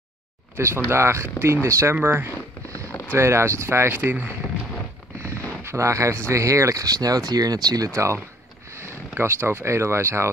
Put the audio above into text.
Het is vandaag 10 december 2015. Vandaag heeft het weer heerlijk gesneeuwd hier in het Zillertal. Gasthof Edelweiss.